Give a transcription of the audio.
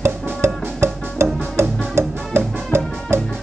(no speech)